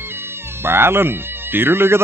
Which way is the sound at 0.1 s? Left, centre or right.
Right.